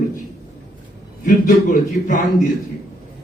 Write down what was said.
করেছি, যুদ্ধ করেছি, প্রাণ দিয়েছি।